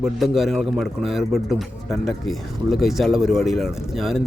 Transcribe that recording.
ബെഡും കാര്യങ്ങളൊക്കെ മടക്കണം, air ബെഡും ടെന്റൊക്കെ full കഴിച്ചാനുള്ള പരിപാടിയിലാണ്. ഞാനും.